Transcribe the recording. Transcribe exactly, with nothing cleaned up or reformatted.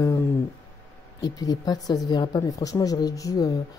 Et puis les pâtes, ça se verra pas. Mais franchement, j'aurais dû... Euh,